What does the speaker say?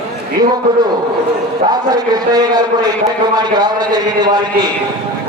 యువకుడు దాసరి కృష్ణయ్య గారు కూడా ఈ కార్యక్రమానికి రావడం జరిగింది. వారికి.